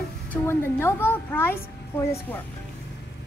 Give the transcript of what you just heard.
To win the Nobel Prize for this work.